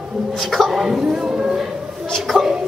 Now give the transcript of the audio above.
近っ。近っ。